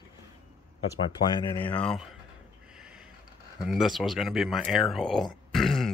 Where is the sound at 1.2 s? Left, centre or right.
Centre.